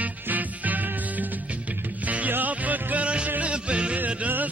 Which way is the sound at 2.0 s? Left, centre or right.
Right.